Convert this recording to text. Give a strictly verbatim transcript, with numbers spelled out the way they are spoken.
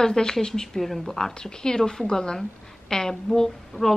Özdeşleşmiş bir ürün bu artık. Hidrofugal'ın e, bu roll.